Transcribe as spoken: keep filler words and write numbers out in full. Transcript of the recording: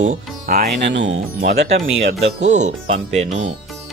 ఆయనను మొదట మీ యొద్దకు పంపెను.